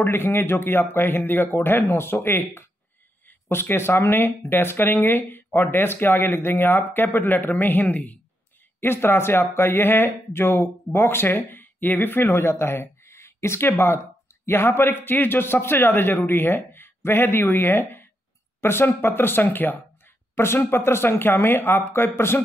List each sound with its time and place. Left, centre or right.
0.0 s speech: left
8.8 s speech: left
20.3 s speech: left